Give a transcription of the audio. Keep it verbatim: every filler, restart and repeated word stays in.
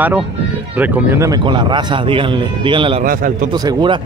Recomiéndeme con la raza, díganle, díganle a la raza, el Toto Segura.